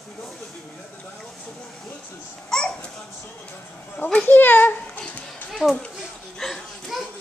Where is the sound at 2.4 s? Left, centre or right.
Centre.